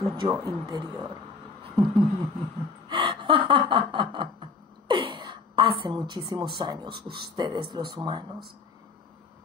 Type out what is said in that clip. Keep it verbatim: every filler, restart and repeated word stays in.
Tu yo interior. Hace muchísimos años, ustedes los humanos.